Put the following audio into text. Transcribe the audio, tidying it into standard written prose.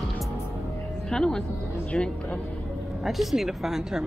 I kind of want something to drink though. I just need to find